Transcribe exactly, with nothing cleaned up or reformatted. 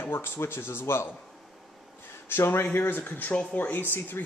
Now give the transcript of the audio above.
Network switches as well. Shown right here is a Control four A C three.